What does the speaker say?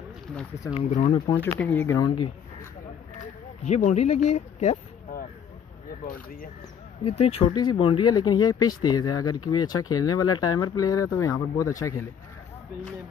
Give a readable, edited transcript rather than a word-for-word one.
बस इस टाइम हम ग्राउंड में पहुंच चुके हैं। ये ग्राउंड की ये बाउंड्री लगी है क्या? हाँ, ये बाउंड्री है। इतनी छोटी सी बाउंड्री है, लेकिन ये पिच तेज़ है। अगर कोई अच्छा खेलने वाला टाइमर प्लेयर है तो यहाँ पर बहुत अच्छा खेले।